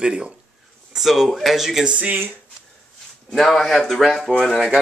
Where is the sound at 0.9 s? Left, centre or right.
Centre.